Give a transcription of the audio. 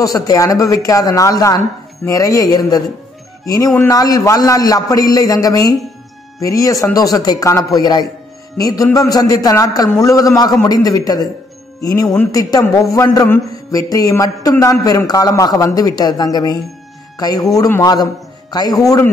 சந்தோஷத்தை அனுபவிக்காத நாள்தான் நிறைய இருந்தது. இனி உன்னால் வாழ்நாளில் அப்படி இல்லை தங்கமே. பெரிய சந்தோஷத்தை காணப்போகிறாய். நீ துன்பம் சந்தித்த நாட்கள் முழுவதுமாக முடிந்து விட்டது. இனி உன் திட்டம் ஒவ்வொன்றும் வெற்றியை மட்டும்தான் பெறும் காலமாக வந்துவிட்டது தங்கமே. கைகூடும் மாதம், கைகூடும்.